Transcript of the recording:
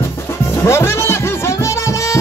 ¡Y arriba la quinceañera!